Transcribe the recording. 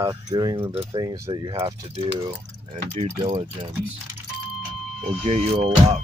Doing the things that you have to do and due diligence will get you a lot.